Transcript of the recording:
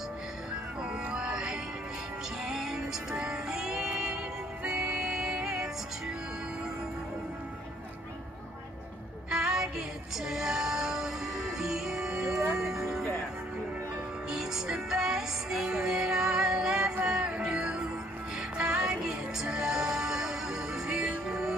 Oh, I can't believe it's true. I get to love you. It's the best thing that I'll ever do. I get to love you.